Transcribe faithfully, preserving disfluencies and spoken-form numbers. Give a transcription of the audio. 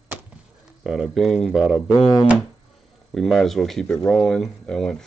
Bada bing, bada boom. We might as well keep it rolling. That went